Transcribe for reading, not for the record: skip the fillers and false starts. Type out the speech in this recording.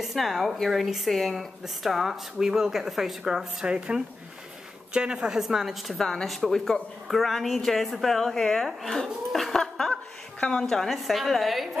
Just now, you're only seeing the start. We will get the photographs taken. Jennifer has managed to vanish, but we've got Granny Jezebel here. Come on, Janice, say hello.